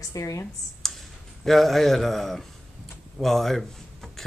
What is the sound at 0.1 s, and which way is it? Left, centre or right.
Speech, left.